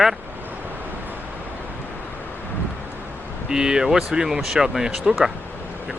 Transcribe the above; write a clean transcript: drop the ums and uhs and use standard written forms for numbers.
І ось в Рівному ще одна є штука. Я